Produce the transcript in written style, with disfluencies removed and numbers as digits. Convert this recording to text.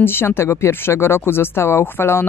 1951 roku została uchwalona.